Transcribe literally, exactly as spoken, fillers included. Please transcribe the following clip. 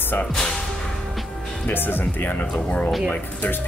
Suck, like, this isn't the end of the world. Yeah. Like, there's